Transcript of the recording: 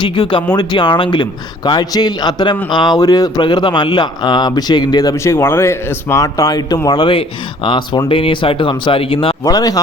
Community ആണെങ്കിലും കാഴ്ചയിൽ അത്തരം ഒരു പ്രകൃതമല്ല അഭിഷേകിന്റേത്. അഭിഷേക് വളരെ സ്മാർട്ടായിട്ടും വളരെ സ്പോണ്ടേനിയസ് ആയിട്ട് സംസാരിക്കുന്ന, വളരെ